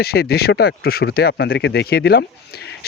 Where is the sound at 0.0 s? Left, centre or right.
Left.